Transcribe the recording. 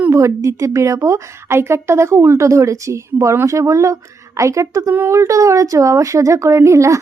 Vote দিতে বেরাবো। I কার্ডটা দেখো উল্টো ধরেছি। বড়মশাই বললো, আই কার্ডটা তুমি উল্টো ধরেছো, আবার সোজা করে নিলাম।